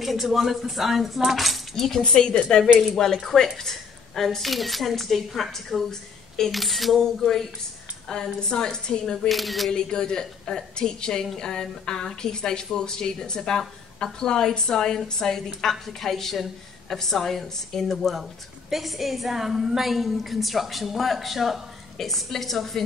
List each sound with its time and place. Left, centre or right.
0.0 s a woman's voice: centre
6.5 s a woman's voice: centre
8.1 s speech: centre
9.3 s a woman's voice: centre
9.7 s a woman's voice: centre